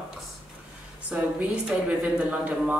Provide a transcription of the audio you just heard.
So we stayed within the London market.